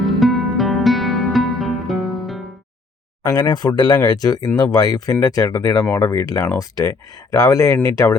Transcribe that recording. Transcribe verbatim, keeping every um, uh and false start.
അങ്ങനെ ഫുഡെല്ലാം കഴിച്ചു. ഇന്ന് വൈഫിന്റെ ചേട്ടത്തിയുടെ മോടെ വീട്ടിലാണ് സ്റ്റേ. രാവിലെ എണ്ണീറ്റ് അവിടെ.